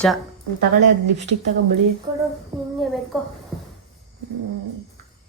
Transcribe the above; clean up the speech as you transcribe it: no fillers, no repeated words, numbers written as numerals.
ತಗೊಳ್ಳೆ, ಅದು ಲಿಪ್ಸ್ಟಿಕ್ ತಗೊಬಳಿ. ಕೊಡು, ನಿಂಗೆ ಬೇಕು.